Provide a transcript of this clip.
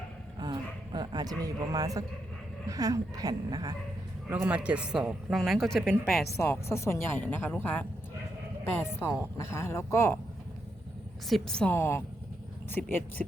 อาจจะมีอยู่ประมาณสัก5-6แผ่นนะคะ แล้วก็มา7ศอก นอกนั้นก็จะเป็น8ศอกซะส่วนใหญ่นะคะ ลูกค้า8ศอกนะคะ แล้วก็10ศอก11